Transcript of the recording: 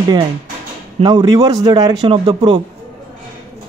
Now reverse the direction of the probe.